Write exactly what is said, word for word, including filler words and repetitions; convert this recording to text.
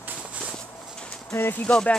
And if you go back.